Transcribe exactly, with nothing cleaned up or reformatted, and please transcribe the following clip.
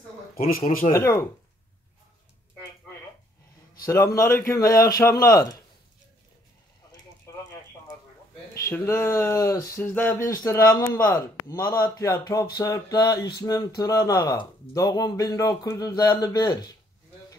Konuş konuş dayı. Alo. Evet, buyurun. Selamünaleyküm, iyi akşamlar. Aleykümselam, iyi akşamlar, buyurun. Şimdi sizde bir istirhamım var. Malatya Topsöğüt'te ismim Turan Ağa. Doğum bin dokuz yüz elli bir.